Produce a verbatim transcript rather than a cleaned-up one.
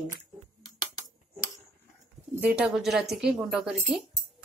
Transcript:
ଦୁଇଟା ଗୁଜୁରାତିକି ଗୁଣ୍ଡ କରିକି।